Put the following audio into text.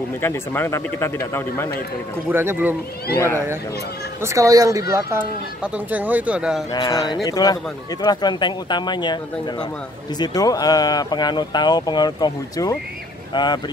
Dikebumikan di Semarang, tapi kita tidak tahu di mana itu. Kuburannya belum ada ya. Terus kalau yang di belakang patung Cheng Ho itu ada. Nah, ini itulah kelenteng utamanya. Kelenteng utama. Di situ penganut Tao, penganut Konghucu.